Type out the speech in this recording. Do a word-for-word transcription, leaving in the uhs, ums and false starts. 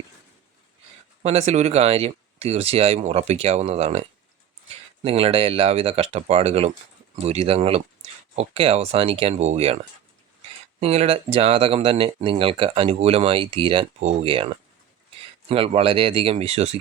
മനസ്സിലൊരു കാര്യം തീർച്ചയായും ഉറപ്പിക്കാവുന്നതാണ്. നിങ്ങളുടെ എല്ലാവിധ കഷ്ടപ്പാടുകളും ദുരിതങ്ങളും ഒക്കെ അവസാനിക്കാൻ പോവുകയാണ്. നിങ്ങളുടെ ജാതകം തന്നെ നിങ്ങൾക്ക് അനുകൂലമായി തീരാൻ പോവുകയാണ്. നിങ്ങൾ വളരെയധികം വിശ്വസിക്കും.